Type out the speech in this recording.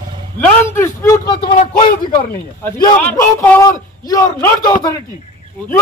Land dispute में तुम्हारा कोई अधिकार नहीं है। You have no power, you are not the authority. You